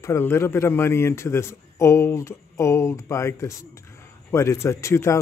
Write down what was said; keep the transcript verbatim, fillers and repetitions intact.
Put a little bit of money into this old, old bike. This, what, it's a two thousand.